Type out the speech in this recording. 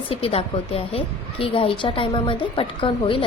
Recipe दाखवते आहे की घाईच्या टायमामध्ये पटकन होईल.